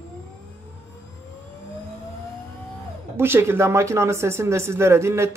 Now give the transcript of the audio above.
Bu şekilde makinenin sesini de sizlere dinlettim.